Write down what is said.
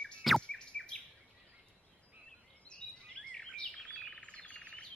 (no speech)